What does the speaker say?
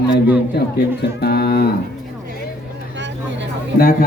นายเวรเจ้าเกณฑ์ชะตา นะค